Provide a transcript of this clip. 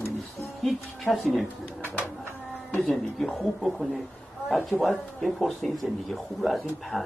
نیستیم. هیچ کسی نمی‌تونه به نظر من یه زندگی خوب بکنه، بلکه باید بپرسه این زندگی خوب رو از این.